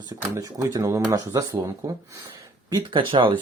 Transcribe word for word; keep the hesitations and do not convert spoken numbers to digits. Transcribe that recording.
Секундочку, витягнули ми нашу заслонку, підкачали.